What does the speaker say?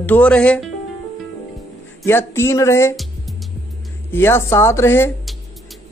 2 रहे या 3 रहे या 7 रहे।